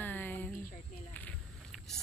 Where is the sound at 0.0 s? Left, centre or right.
Left.